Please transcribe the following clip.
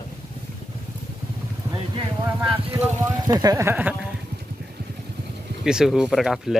Iki mati lho. Iki suhu perkabelan.